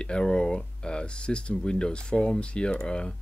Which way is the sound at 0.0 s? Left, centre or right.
Centre.